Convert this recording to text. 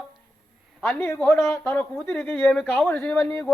అన్నీ కూడా తన కూతురికి ఏమి కావలసినవన్నీ.